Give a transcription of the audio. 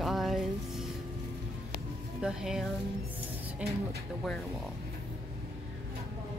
Eyes, the hands, and look, the werewolf.